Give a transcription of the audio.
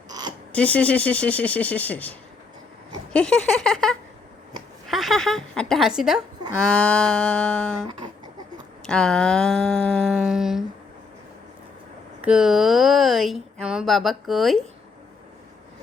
একটা হাসি দাও। আ আ কই আমার বাবা কই?